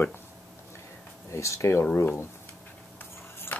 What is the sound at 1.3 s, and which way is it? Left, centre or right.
Speech, left.